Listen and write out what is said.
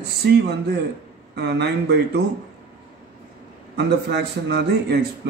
C வந்து 9/2, அந்த fraction அது எக்ஸ்.